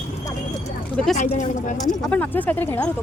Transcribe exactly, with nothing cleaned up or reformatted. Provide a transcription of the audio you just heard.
तू घेतेस? आपण मागच्या वेळेस काहीतरी घेणार होतो.